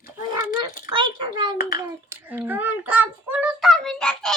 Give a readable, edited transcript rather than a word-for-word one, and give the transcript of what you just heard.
ওই আমার কয়টা দামি আমার সবগুলো দামি।